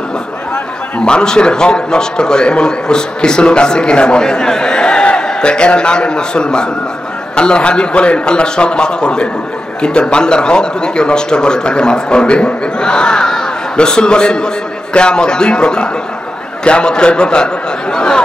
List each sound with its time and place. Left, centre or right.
1.0 s a man's voice: left